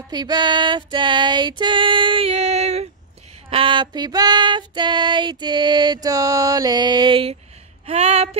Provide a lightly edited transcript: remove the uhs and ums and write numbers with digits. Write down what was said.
Happy birthday to you. Happy birthday, dear Dolly. Happy.